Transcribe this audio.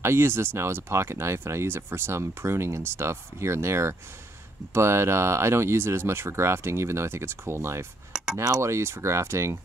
I use this now as a pocket knife, and I use it for some pruning and stuff here and there, but I don't use it as much for grafting, even though I think it's a cool knife. Now what I use for grafting.